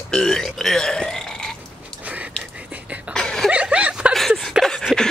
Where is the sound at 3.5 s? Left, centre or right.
Centre.